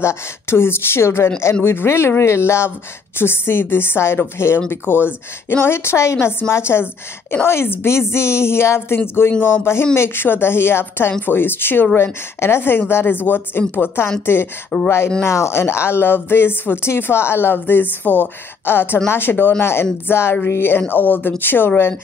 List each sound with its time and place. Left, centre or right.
0.0 s speech: left
14.7 s speech: centre
15.2 s speech: left